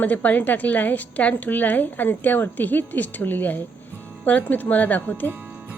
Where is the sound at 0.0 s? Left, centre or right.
Left.